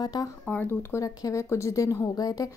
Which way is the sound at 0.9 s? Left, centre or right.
Left.